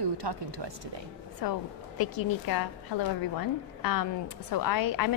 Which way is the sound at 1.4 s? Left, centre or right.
Left.